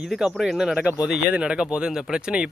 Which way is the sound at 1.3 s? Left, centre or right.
Right.